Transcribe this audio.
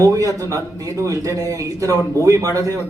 Movie ಅದು ನಂದೇನು ಇಲ್ದೇನೆ ಈ ತರ ಒಂದು ಮೂವಿ ಮಾಡೋದೇ ಒಂದು.